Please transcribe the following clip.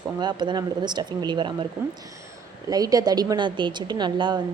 அப்போ தான் நம்மளுக்கு வந்து ஸ்டஃபிங் வெளியே வராமல் இருக்கும். லைட்டாக தடிமனாக தேய்ச்சிட்டு நல்லா.